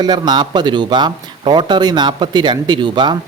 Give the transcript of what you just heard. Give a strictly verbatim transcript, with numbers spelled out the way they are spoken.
നാൽപ്പത് രൂപ, റോട്ടറി നാൽപ്പത്തി രണ്ട് രൂപ.